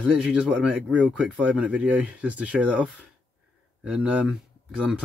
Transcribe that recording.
Literally just wanted to make a real quick 5-minute video just to show that off, and because I'm